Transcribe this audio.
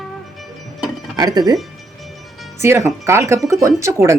அடுத்தது சீரகம் 1/4 கப்புக்கு கொஞ்சம் கூட.